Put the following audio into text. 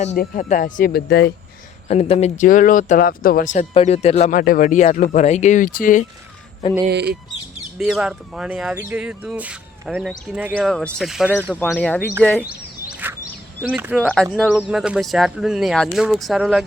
દેખાતા હશે બધાય. અને તમે જોઈ લો, તળાવ તો વરસાદ પડ્યો તેટલા માટે વડી આટલું ભરાઈ ગયું છે અને એક બે વાર તો પાણી આવી ગયું હતું. હવે નક્કી ના કહેવાય, વરસાદ પડે તો પાણી આવી જાય. તો મિત્રો, આજના વ્લોગમાં તો બસ આટલું જ નહીં. આજનો વ્લોગ સારો લાગે.